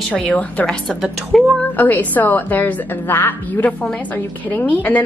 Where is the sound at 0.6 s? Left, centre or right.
Centre.